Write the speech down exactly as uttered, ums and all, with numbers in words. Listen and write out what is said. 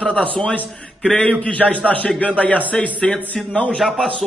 Contratações, creio que já está chegando aí a seiscentos, se não já passou.